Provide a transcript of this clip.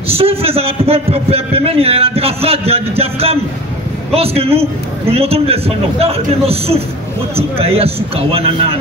Souffle ezalaka pembeni ya diaphragme. Lorsque nous nous montons, nous descendons. Ntango nos souffle, otika ye asuka wana nanu.